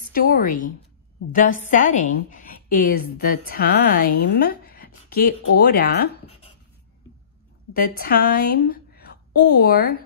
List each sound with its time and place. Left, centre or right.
0.1 s a woman's voice: left
7.7 s a woman's voice: left